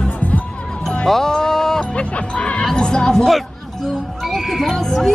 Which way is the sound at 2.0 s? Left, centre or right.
Left.